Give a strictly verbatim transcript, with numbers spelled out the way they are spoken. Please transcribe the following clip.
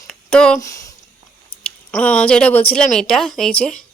তো যেটা বলছিলাম এটা, এই যে।